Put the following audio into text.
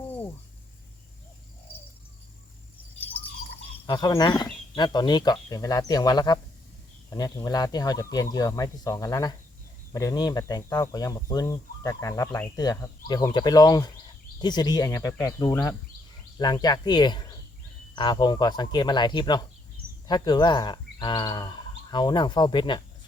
เอาครับนะตอนนี้ก็เป็นเวลาเที่ยงวันแล้วครับ ตอนนี้ถึงเวลาที่เราจะเปลี่ยนเหยื่อไม้ที่สองกันแล้วนะ มาเดี๋ยวนี้บัดแต่งเต้าก็ยังแบบฟื้นจากการรับไหลเตื้อครับ เดี๋ยวผมจะไปลองทฤษฎีอะไรอย่างแปลกๆดูนะครับ หลังจากที่ ผมก็สังเกตมาหลายทริปเนาะ ถ้าเกิดว่า เรานั่งเฝ้าเบ็ดเนี่ย